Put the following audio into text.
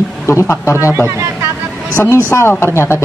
Jadi faktornya banyak. Semisal ternyata.